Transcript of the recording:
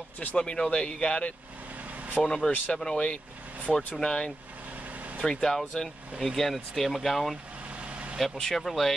Just let me know that you got it. Phone number is 708-429-3000. And again, it's Dan McGowan, Apple Chevrolet.